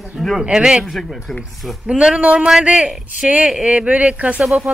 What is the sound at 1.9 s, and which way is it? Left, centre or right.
Speech, centre.